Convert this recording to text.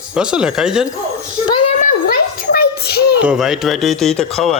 અસલ હે, ખાઈ જાય ને. પણ એમાં વ્હાઈટ વ્હાઈટ છે. તો વ્હાઈટ વ્હાઈટ હોય તો એ તો ખવાય.